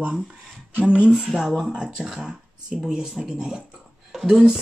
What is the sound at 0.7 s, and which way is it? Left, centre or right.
Speech, centre.